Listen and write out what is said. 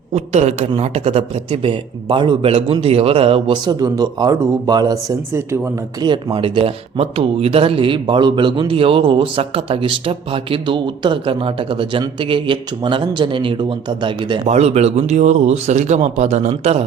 ಉತ್ತರ ಕರ್ನಾಟಕದ ಪ್ರತಿಭೆ ಬಾಳು ಬೆಳಗುಂದಿಯವರ ಹೊಸದೊಂದು ಹಾಡು ಬಹಳ ಸೆನ್ಸಿಟಿವ್ ಅನ್ನು ಕ್ರಿಯೇಟ್ ಮಾಡಿದೆ ಮತ್ತು ಇದರಲ್ಲಿ ಬಾಳು ಬೆಳಗುಂದಿಯವರು ಸಖತ್ತಾಗಿ ಸ್ಟೆಪ್ ಹಾಕಿದ್ದು ಉತ್ತರ ಕರ್ನಾಟಕದ ಜನತೆಗೆ ಹೆಚ್ಚು ಮನರಂಜನೆ ನೀಡುವಂತದ್ದಾಗಿದೆ. ಬಾಳು ಬೆಳಗುಂದಿಯವರು ಸರಿಗಮಪದ ನಂತರ.